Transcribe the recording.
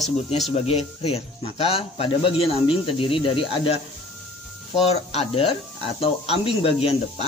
Sebutnya sebagai rear. Maka pada bagian ambing terdiri dari ada fore udder atau ambing bagian depan.